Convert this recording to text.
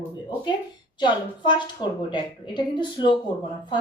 ওকে, চলো ফাস্ট করবো এটা একটু, এটা কিন্তু স্লো করবো না।